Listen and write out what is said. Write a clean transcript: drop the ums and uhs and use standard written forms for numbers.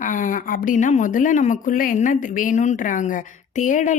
அப்படின்னா முதல்ல நமக்குள்ளே என்ன வேணுன்றாங்க, தேடல்.